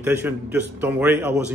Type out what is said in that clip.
Just don't worry, I was